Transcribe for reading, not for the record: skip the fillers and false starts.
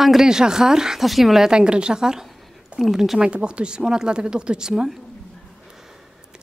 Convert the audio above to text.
Angren shahar, Toshkent viloyati, Angren shahar. 11-maktab o'qituvchisi, ona tili adabiyoti o'qituvchisiman.